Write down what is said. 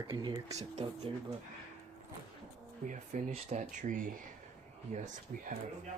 In here except out there, but we have finished that tree. Yes, we have.